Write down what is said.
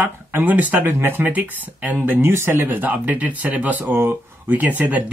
I'm going to start with mathematics and the new syllabus, the updated syllabus, or we can say the